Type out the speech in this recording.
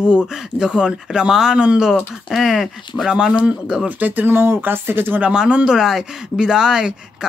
যখন রামানন্দ চৈতন্য মহাপ্রভুর কাছ থেকে যখন রামানন্দ রায় বিদায়।